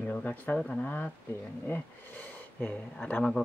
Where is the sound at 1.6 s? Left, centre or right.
Left.